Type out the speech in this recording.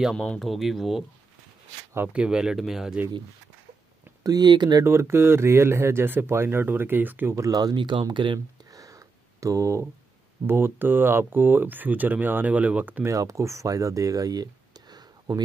Amount होगी वो आपके वैलेट में आ जाएगी। तो ये एक नेटवर्क रियल है, जैसे पाई नेटवर्क है, इसके ऊपर लाजमी काम करें तो बहुत आपको फ्यूचर में आने वाले वक्त में आपको फ़ायदा देगा ये। उम्मीद।